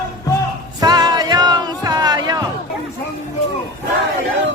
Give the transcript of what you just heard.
사형, 사형.